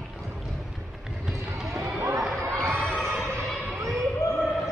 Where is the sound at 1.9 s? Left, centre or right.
Right.